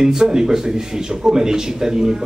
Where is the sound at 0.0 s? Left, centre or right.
Centre.